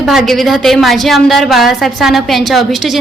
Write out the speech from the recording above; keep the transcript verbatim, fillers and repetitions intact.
भाग्यविधाते माजी आमदार बाळासाहेब सानप यांच्या अभिष्ट.